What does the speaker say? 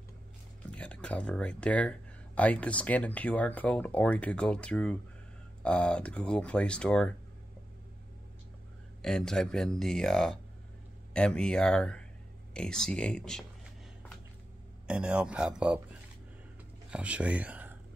You got the cover right there. You can scan the QR code, or you could go through the Google Play Store and type in the Merach, and it'll pop up. I'll show you.